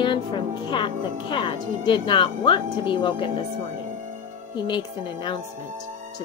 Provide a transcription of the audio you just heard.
And from Cat the cat, who did not want to be woken this morning. He makes an announcement to